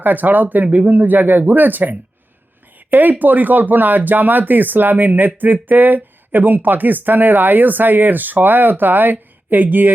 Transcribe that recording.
ছাড়াও তিনি বিভিন্ন জায়গায় ঘুরেছেন। এই পরিকল্পনা জামায়াতে ইসলামীর নেতৃত্বে এবং পাকিস্তানের আইএসআই এর সহায়তায় এগিয়ে।